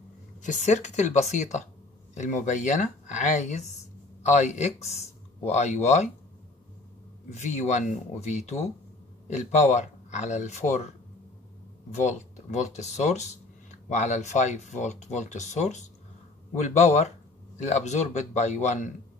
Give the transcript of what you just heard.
في ال circuit البسيطة المبينة عايز IX و IY، V1 و V2، ال power على ال 4 volt volt ال source وعلى ال 5 volt volt ال source، وال power ال absorbed by 1.